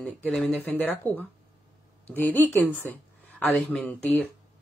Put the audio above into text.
Que deben defender a Cuba, dedíquense a desmentir.